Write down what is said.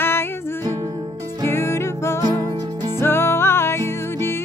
Is blue, it's beautiful, and so are you, dear.